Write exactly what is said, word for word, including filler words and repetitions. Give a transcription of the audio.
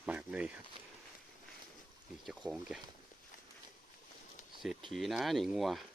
มากเลยครับ นี่เจ้าของแก เศรษฐีนะนี่งัว